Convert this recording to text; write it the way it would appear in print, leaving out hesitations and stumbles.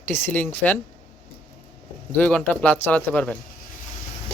একটি ceiling fan 2 ঘন্টা plus চালাতে পারবেন।